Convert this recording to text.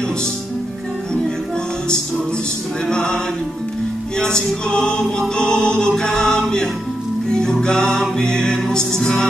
Cambia el pastor su rebaño, y así como todo cambia, que yo cambie no se extraña.